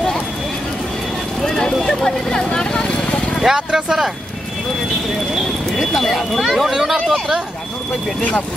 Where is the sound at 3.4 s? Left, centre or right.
Centre.